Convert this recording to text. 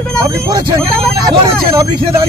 আপনি করেছেন, আপনি।